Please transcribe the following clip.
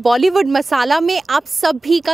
बॉलीवुड मसाला में आप सभी का।